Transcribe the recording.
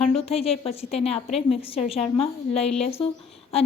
ઠંડુ થઈ જાય પછી તેને આપણે મિક્સર જારમાં લઈ લેશું. અને